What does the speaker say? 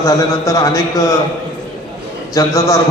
झाल्यानंतर अनेक जनता.